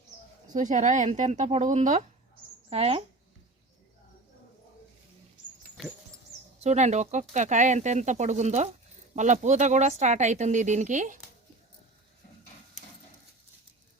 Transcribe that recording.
చూసారా ఎంతెంత పొడుగుందో కాయ. చూడండి ఒక్కొక్క కాయ ఎంతెంత పొడుగుందో. మళ్ళీ పూత కూడా స్టార్ట్ అవుతుంది దీనికి.